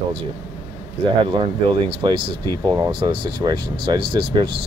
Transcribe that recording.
Told you. Because I had to learn buildings, places, people, and all this other situations. So I just did spiritual.